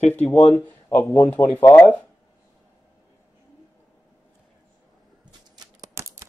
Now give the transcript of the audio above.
51 of 125.